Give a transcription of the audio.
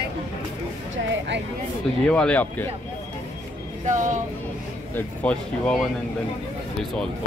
तो ये वाले आपके, first Shiva one and then this all.